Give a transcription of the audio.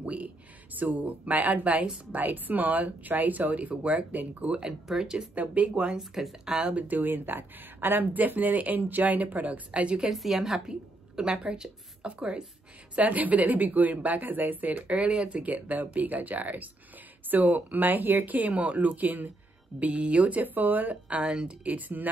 Way. So my advice, buy it small, try it out. If it works, then go and purchase the big ones, because I'll be doing that. And I'm definitely enjoying the products. As you can see, I'm happy with my purchase, of course. So I'll definitely be going back, as I said earlier, to get the bigger jars. So my hair came out looking beautiful, and it's